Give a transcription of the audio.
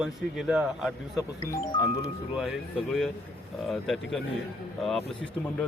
गेल्या 8 दिवसापासून आंदोलन सुरू आहे. सगळे त्या ठिकाणी आपलं शिष्टमंडळ.